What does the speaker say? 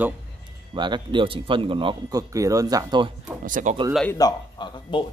Và các điều chỉnh phân của nó cũng cực kỳ đơn giản thôi. Nó sẽ có cái lẫy đỏ ở các bội.